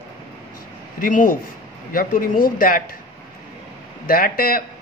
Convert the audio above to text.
Remove. You have to remove that.